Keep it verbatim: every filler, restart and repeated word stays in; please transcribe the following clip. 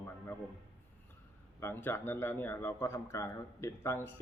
มันนะครับผม หลังจากนั้นแล้วเนี่ยเราก็ทำการติดตั้ง